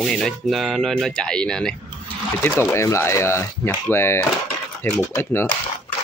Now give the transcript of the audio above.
Này nó chạy nè này. Thì tiếp tục em lại nhập về thêm một ít nữa.